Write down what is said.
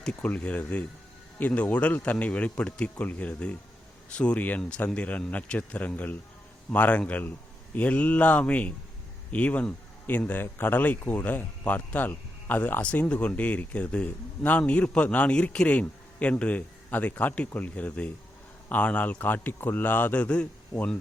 கொள்கிறது. இந்த உடல் தன்னை வெளிப்படுத்திக் கொள்கிறது. சூரியன், சந்திரன், நட்சத்திரங்கள், மரங்கள் எல்லாமே, ஈவன் இந்த கடலை கூட பார்த்தால் அது அசைந்து கொண்டே இருக்கிறது. நான் இருக்கிறேன் என்று அதை காட்டிக்கொள்கிறது. ஆனால் காட்டிக்கொள்ளாதது ஒன்று.